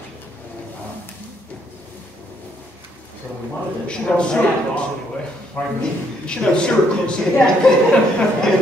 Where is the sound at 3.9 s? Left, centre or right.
Centre.